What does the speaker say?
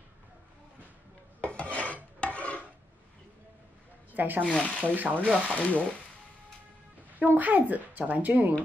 在上面泼一勺热好的油，用筷子搅拌均匀。